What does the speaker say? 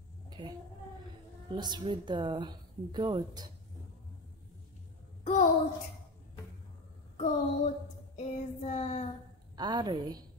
Okay, let's read the goat. Goat. Goat is a Ari.